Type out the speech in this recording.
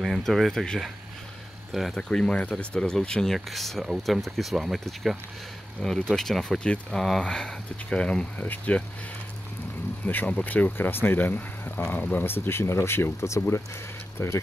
Klientovi, takže to je takový moje tady to rozloučení, jak s autem, tak i s vámi teďka. Jdu to ještě nafotit a teďka jenom ještě, než vám popřeju krásný den a budeme se těšit na další auto, co bude, tak.